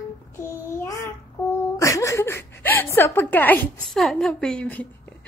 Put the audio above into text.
Kiyako. Sa pagkain sana, baby.